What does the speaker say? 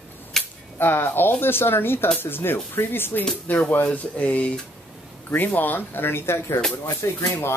All this underneath us is new. Previously, there was a green lawn underneath that Karawood. When I say green lawn,